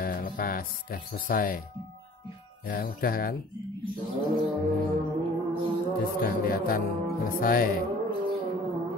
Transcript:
Ya, lepas, sudah selesai. Ya, udah kan? Dia sudah kelihatan selesai.